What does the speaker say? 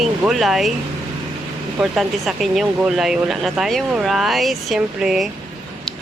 Gulay. Importante sa akin yung gulay. Wala na tayong rice. Siyempre.